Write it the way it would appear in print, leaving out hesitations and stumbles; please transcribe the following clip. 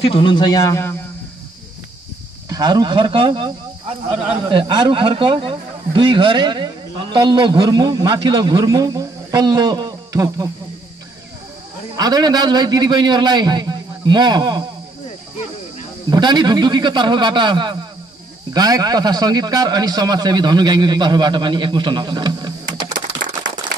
हुनुहुन्छ यहाँ थारू खर्क, आरू खर्क, दुई घरे, तल्लो घुर्मु, माथिल्लो घुर्मु, पल्लो थोक। आदरणीय दाजुभाइ दिदीबहिनीहरूलाई म भुटानी ढुकढुकीको तर्फबाट गायक तथा सङ्गीतकार अनि समाजसेवी धनु ग्याङको तर्फबाट पनि एकमुष्ट नमस्कार।